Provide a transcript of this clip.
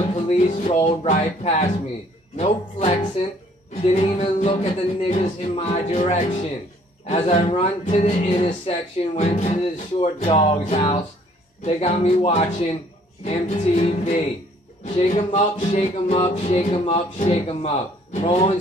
Police rolled right past me. No flexing. Didn't even look at the niggas in my direction. As I run to the intersection, went to the short dog's house. They got me watching MTV. Shake 'em up, shake 'em up, shake 'em up, shake 'em up. Rolling.